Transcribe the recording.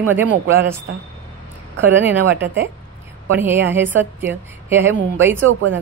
मध्ये मोकळा रस्ता. खरं नाही ना वाटत आहे, पण हे आहे सत्य. हे आहे मुंबईचं उपनगर.